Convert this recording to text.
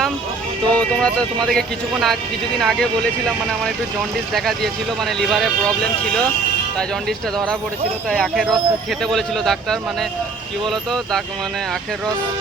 তো তোমরা তো তোমাদেরকে কিছুদিন আগে বলেছিলাম, মানে আমার একটু জন্ডিস দেখা দিয়েছিল, মানে লিভারের প্রবলেম ছিল, তাই জন্ডিসটা ধরা পড়েছিল, তাই আখের রস খেতে বলেছিল ডাক্তার। মানে কি বলতো, মানে আখের রস।